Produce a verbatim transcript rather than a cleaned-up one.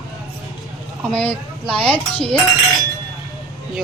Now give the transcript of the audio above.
અમે લાયા જ છીએ. જો.